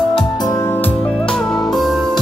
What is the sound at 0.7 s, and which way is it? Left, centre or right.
Music, left.